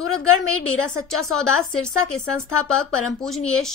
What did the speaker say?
सूरतगढ़ में डेरा सच्चा सौदा सिरसा के संस्थापक परम पूजनीय।